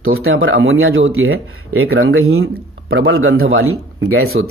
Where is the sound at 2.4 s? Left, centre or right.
Right.